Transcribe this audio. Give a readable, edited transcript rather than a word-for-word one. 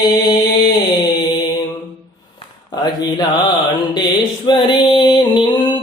அகிலாண்டேஸ்வரி நின்.